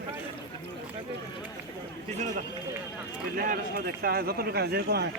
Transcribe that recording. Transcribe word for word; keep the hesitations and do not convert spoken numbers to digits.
পিছনে যা। লেখাটা সব দেখতে হয়, যতটুকু আছে যেরকম হয়।